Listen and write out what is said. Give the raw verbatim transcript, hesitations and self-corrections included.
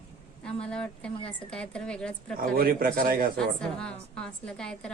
आम्हाला वाटतंय मग असं काय तर वेगळाच प्रकार अघोरी प्रकार आहे का असं वाटतं? असं हा, असलं काय तर.